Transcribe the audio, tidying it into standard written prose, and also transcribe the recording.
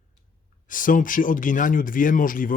Są przy odginaniu dwie możliwości.